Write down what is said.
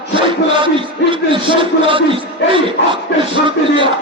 শাইখুল হাদিস ইবনে শাইখুল হাদিস এই হককে শান্তি দিয়া।